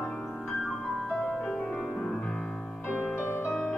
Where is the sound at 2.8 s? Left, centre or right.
Left.